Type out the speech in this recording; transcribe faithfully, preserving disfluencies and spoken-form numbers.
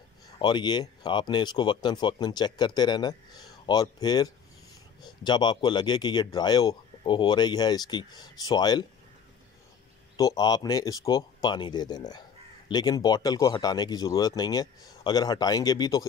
और ये आपने इसको वक्तन फ़वक्तन चेक करते रहना है। और फिर जब आपको लगे कि ये ड्राई हो, हो रही है इसकी सॉइल, तो आपने इसको पानी दे देना है। लेकिन बॉटल को हटाने की ज़रूरत नहीं है। अगर हटाएंगे भी तो।